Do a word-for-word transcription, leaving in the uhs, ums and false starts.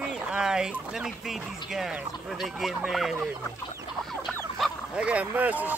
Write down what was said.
Alright, let me feed these guys before they get mad at me. I got mustard.